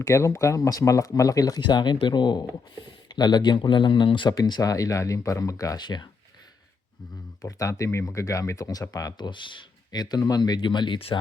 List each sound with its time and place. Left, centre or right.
0.0 s speech: left
4.6 s speech: left
7.4 s speech: left
11.1 s speech: left